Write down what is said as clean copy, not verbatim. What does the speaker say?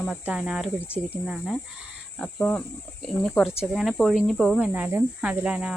മൊത്തം അനാറ് പിടിച്ചിരിക്കുന്നതാണ്. അപ്പോൾ ഇനി കുറച്ചൊക്കെ ഇങ്ങനെ പൊഴിഞ്ഞ് പോകും, എന്നാലും അതിൽ.